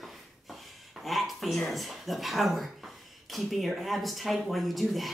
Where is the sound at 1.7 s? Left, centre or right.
Centre.